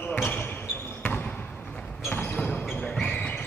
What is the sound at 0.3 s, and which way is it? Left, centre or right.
Basketball bounce, left.